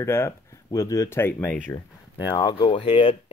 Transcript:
Up, we'll do a tape measure. Now I'll go ahead.